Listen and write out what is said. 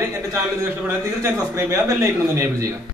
എന്റെ ചാനൽ നിങ്ങൾ ഇഷ്ടപ്പെട്ടാൽ തീർച്ചയായും സബ്സ്ക്രൈബ് ചെയ്യുക, ബെല്ലൈക്കൺ ഒന്ന് എനേബിൾ ചെയ്യുക.